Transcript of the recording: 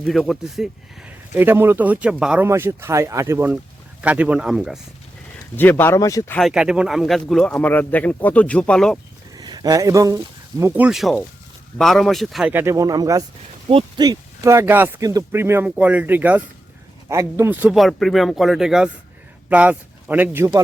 Video করতেছি। এটা মূলত হচ্ছে 12 মাসে থাই আটিবন কাটিমন আম গাছ। যে 12 মাসে থাই কাটিমন আম গাছগুলো আমরা দেখেন কত ঝোপালো এবং মুকুল সহ 12 মাসে থাই কাটিমন আম গাছ। প্রত্যেকটা গাছ কিন্তু প্রিমিয়াম কোয়ালিটি গাছ, একদম super premium quality গাছ, প্লাস অনেক ঝোপালো।